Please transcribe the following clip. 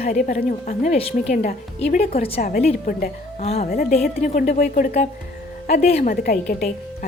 ഭാര്യ പറഞ്ഞു, അങ്ങ് വിഷമിക്കണ്ട, ഇവിടെ കുറച്ച് അവലിരിപ്പുണ്ട്. ആ അവൽ അദ്ദേഹത്തിന് കൊണ്ടുപോയി കൊടുക്കാം, അദ്ദേഹം അത് കഴിക്കട്ടെ.